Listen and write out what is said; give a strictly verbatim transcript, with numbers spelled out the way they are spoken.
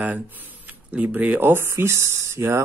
LibreOffice ya.